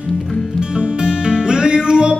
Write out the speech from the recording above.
Will you